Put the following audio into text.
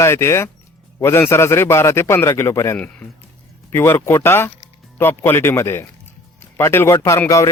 आहे ते. वजन सरासरी 12 ते 15 किलोपर्यंत. Pure Kota, top क्वालिटीमध्ये. Patil goat farm, गाव.